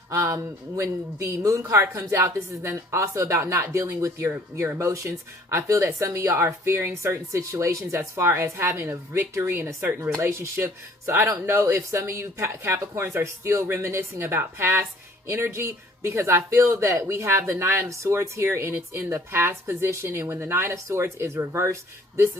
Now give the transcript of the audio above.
When the moon card comes out, this is then also about not dealing with your emotions. I feel that some of y'all are fearing certain situations as far as having a victory in a certain relationship. So I don't know if some of you Capricorns are still reminiscing about past energy, because I feel that we have the Nine of Swords here and it's in the past position. And when the Nine of Swords is reversed, this